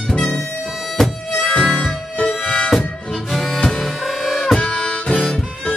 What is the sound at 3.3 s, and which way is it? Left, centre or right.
Music, centre.